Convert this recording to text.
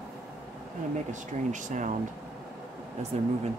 Kind of make a strange sound as they're moving.